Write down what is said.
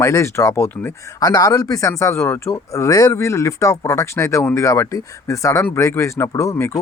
Mileage drop అవుతుంది. And RLP censor చూడవచ్చు. Rear wheel lift off protection అయితే ఉంది కాబట్టి మీరు సడన్ బ్రేక్ వేసినప్పుడు మీకు.